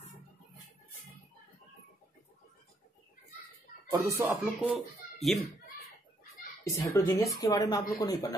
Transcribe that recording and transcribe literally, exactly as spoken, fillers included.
और दोस्तों आप लोग को ये इस हेट्रोजीनियस के बारे में आप लोग को नहीं पढ़ना।